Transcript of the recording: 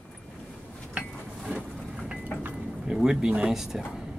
It would be nice to